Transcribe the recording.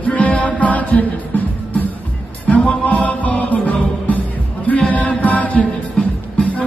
3 a.m. fried chicken, and one more for the road. 3 a.m. fried chicken.